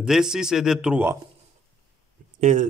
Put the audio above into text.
D6 et D3. Et